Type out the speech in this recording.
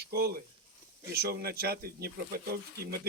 Школи пішов навчати в Дніпропетровський медичний.